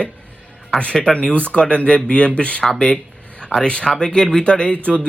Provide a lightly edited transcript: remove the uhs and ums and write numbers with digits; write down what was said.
আর সেটা নিউজ করেন যে বিএনপির সাবেক, আর এই সাবেকের ভিতরে।